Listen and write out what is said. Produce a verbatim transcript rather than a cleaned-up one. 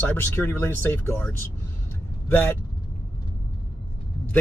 Cybersecurity related safeguards that